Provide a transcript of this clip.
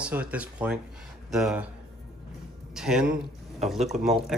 So at this point, the tin of liquid malt